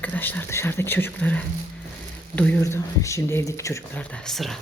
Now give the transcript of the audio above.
Arkadaşlar, dışarıdaki çocukları doyurdum. Şimdi evdeki çocuklar da sıra.